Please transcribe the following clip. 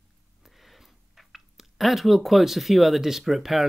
Atwill quotes a few other disparate